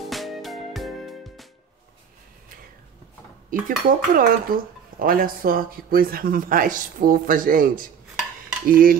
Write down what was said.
E ficou pronto. Olha só que coisa mais fofa, gente. E ele